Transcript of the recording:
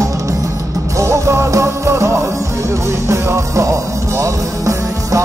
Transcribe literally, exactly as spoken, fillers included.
Oga gandara, skeruite.